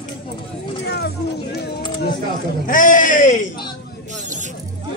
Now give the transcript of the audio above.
Hei!